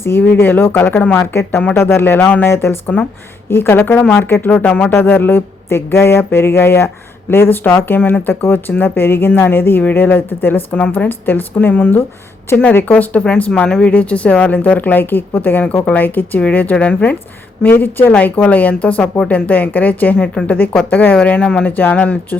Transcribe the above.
ఈ వీడియోలో కలకడ మార్కెట్ టమాటా ధరలు ఎలా ఉన్నాయో తెలుసుకుందాం. ఈ కలకడ మార్కెట్లో టమాటా ధరలు తగ్గాయా, పెరిగాయా, లేదు స్టాక్ ఏమైనా తక్కువ వచ్చిందా, పెరిగిందా అనేది ఈ వీడియోలో అయితే తెలుసుకున్నాం ఫ్రెండ్స్. తెలుసుకునే ముందు చిన్న రిక్వెస్ట్ ఫ్రెండ్స్, మన వీడియో చూసే వాళ్ళు ఇంతవరకు లైక్ ఇవ్వకపోతే కనుక ఒక లైక్ ఇచ్చి వీడియో చూడండి ఫ్రెండ్స్. మీరు ఇచ్చే లైక్ వల్ల ఎంతో సపోర్ట్, ఎంతో ఎంకరేజ్ చేసినట్టు ఉంటుంది. కొత్తగా ఎవరైనా మన ఛానల్ని.